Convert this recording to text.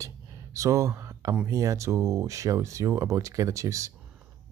So I'm here to share with you about Kaizer Chiefs.